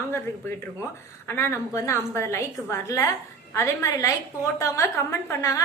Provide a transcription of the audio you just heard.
வாங்குறதுக்கு போயிட்டு இருக்கோம். ஆனால் நமக்கு வந்து 50 லைக் வரல. அதே மாதிரி லைக் போட்டவங்க கமெண்ட் பண்ணாங்க.